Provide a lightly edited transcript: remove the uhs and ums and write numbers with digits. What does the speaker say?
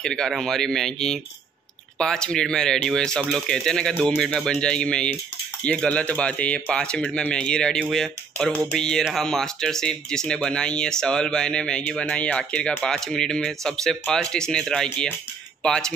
आखिरकार हमारी Maggi 5 minute में रेडी हुए। सब लोग कहते हैं ना कि 2 मिनट में बन जाएगी मैगी, ये गलत बात है। ये 5 मिनट में मैगी रेडी हुई है और वो भी ये रहा मास्टर शेफ जिसने बनाई है, सहल भाई ने मैगी बनाई है। आखिरकार 5 मिनट में सबसे फास्ट इसने ट्राई किया। 5।